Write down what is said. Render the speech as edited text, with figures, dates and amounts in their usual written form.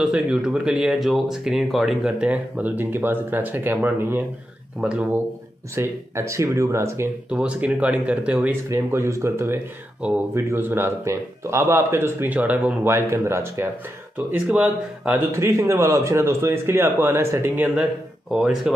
दोस्तों एक यूट्यूबर के लिए है जो स्क्रीन रिकॉर्डिंग करते हैं, मतलब जिनके पास इतना अच्छा कैमरा नहीं है कि मतलब वो उसे अच्छी वीडियो बना सकें, तो वो स्क्रीन रिकॉर्डिंग करते हुए इस फ्रेम को यूज़ करते हुए वो वीडियोस बना सकते हैं। तो अब आपका जो स्क्रीनशॉट है वो मोबाइल के अंदर आ चुका है। तो इसके बाद जो 3 फिंगर वाला ऑप्शन है दोस्तों, इसके लिए आपको आना है सेटिंग के अंदर और इसके